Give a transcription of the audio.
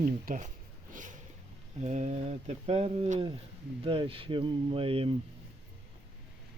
Так. Тепер далі маємо.